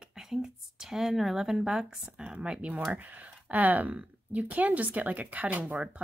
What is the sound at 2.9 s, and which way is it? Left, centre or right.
A woman's voice, right.